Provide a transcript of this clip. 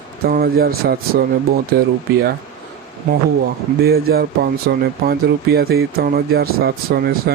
3772 રૂપિયા. મહુવા 2505 રૂપિયાથી 3760.